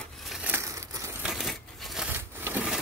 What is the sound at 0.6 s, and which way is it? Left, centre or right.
Crumpling, right.